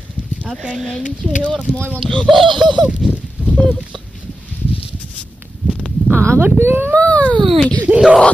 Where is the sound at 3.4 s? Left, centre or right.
Right.